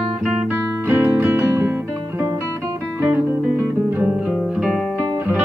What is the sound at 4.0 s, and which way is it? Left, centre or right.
Music, centre.